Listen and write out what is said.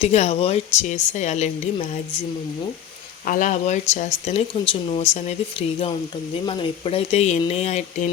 పూర్తిగా avoid చేసేయాలండి maximum. అలా avoid చేస్తేనే కొంచెం నోస్ అనేది ఫ్రీగా ఉంటుంది. మనం ఎప్పుడైతే ఎన్ని